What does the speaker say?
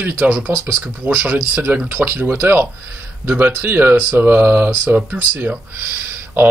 Vite, hein, je pense, parce que pour recharger 17,3 kWh de batterie, ça va pulser. Hein.